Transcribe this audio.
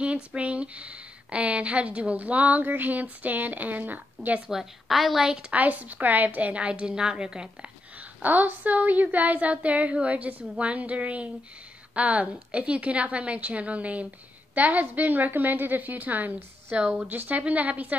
Handspring and how to do a longer handstand, and guess what? I liked, I subscribed, and I did not regret that. Also, you guys out there who are just wondering if you cannot find my channel name, that has been recommended a few times, so just type in the Happy